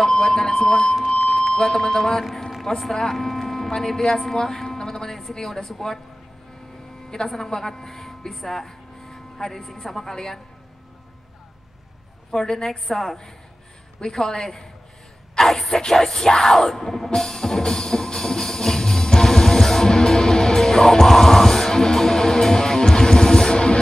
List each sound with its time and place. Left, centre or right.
0.0 s a sound: centre
1.0 s speech: centre
7.2 s speech: centre
12.3 s a woman's voice: centre
15.3 s a sound: centre
15.8 s music: centre